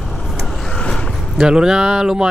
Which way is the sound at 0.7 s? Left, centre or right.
Centre.